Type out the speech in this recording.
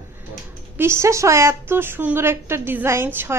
বিশ্বাস হয় এত সুন্দর একটা ডিজাইন 6।